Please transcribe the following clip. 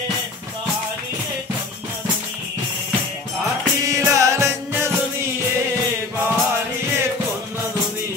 ബാലിയെ കൊന്നതു നീയേ. കാട്ടിലലഞ്ഞതു നീയേ, ബാലിയെ കൊന്നതു നീ.